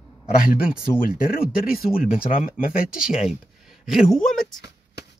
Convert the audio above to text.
راه البنت تسول الدري والدري يسول البنت، راه ما فيها حتى شي عيب، غير هو ما.